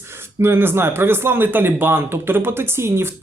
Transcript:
ну, я не знаю, православний Талібан, тобто репутаційні.